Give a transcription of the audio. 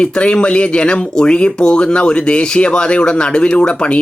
ഇത്രയും വലിയ ജനം ഒഴുകിപ്പോകുന്ന ഒരു ദേശീയപാതയുടെ നടുവിലൂടെ.